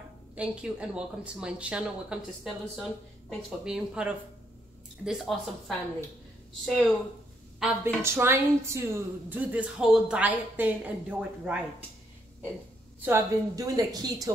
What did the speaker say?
Thank you and welcome to my channel. Welcome to Stellazone. Thanks for being part of this awesome family. So I've been trying to do this whole diet thing and do it right. And so I've been doing the keto.